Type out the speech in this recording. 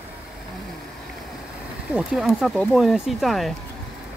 哇，这个红衫大尾呢，死仔的。